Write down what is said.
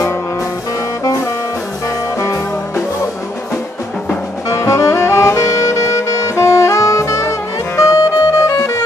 (no speech)